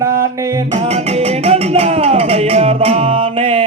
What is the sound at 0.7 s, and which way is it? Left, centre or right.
Music, right.